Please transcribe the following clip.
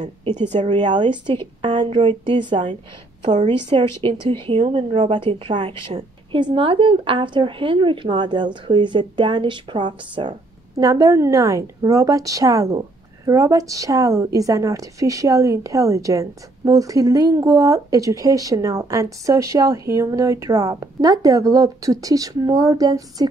It is a realistic android design for research into human-robot interaction. He's modeled after Henrik Model, who is a Danish professor. Number 9. Robot Shalu. Robot Shalu is an artificially intelligent, multilingual, educational, and social humanoid robot, not developed to teach more than